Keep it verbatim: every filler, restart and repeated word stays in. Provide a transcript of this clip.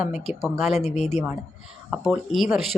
അമ്മയ്ക്ക് പൊങ്കാല നിവേദ്യമാണ്. അപ്പോൾ ഈ വർഷം.